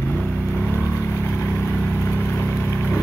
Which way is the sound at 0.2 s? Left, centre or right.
Centre.